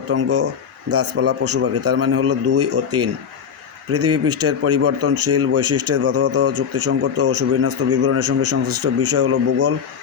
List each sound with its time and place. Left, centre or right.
0.1 s speech: right